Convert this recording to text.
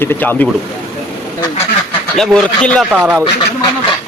ചാമ്പി വിടും. ഇല്ല, വൃത്തിയില്ല താറാവ്.